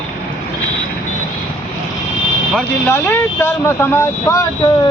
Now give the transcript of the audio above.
వర్ధిల్లాలి ధర్మ సమాజ్ పార్టీ.